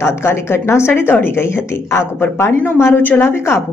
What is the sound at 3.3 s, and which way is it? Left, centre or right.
Speech, left.